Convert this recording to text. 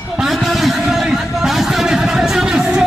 45, 5 24।